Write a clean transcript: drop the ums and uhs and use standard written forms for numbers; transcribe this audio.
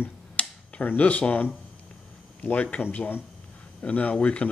Turn this on, light comes on, and now we can